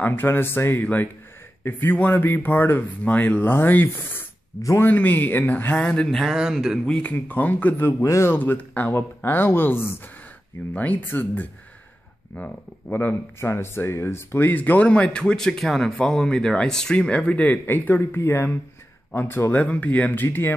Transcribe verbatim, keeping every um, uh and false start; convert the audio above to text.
I'm trying to say, like, if you want to be part of my life, join me in hand in hand and we can conquer the world with our powers united. No, what I'm trying to say is, please go to my Twitch account and follow me there. I stream every day at eight thirty p m until eleven p m G T M.